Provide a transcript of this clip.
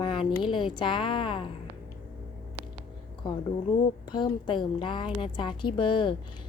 มาณนี้เลยจ้า ขอดูรูปเพิ่มเติมได้นะจ๊ะที่เบอร์